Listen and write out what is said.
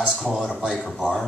Last call at a biker bar.